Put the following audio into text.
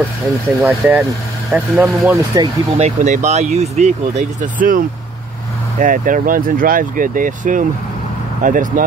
Anything like that. And that's the number one mistake people make when they buy used vehicles. They just assume that it runs and drives good. They assume that it's not.